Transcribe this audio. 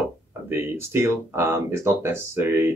The steel is not necessary.